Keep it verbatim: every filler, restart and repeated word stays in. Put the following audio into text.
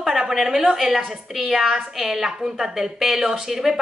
Para ponérmelo en las estrías, en las puntas del pelo, sirve.